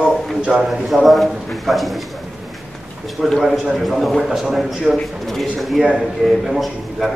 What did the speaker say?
Luchaba Mendizábal y Pachi Fiscal. Después de varios años dando vueltas a una ilusión, hoy es el día en el que vemos la